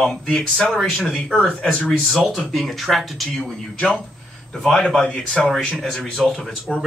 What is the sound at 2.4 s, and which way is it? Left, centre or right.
Speech, centre.